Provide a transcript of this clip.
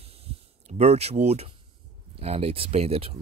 Birch wood, and it's painted.